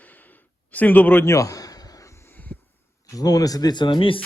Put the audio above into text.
Всім доброго дня. Знову не сидиться на місці.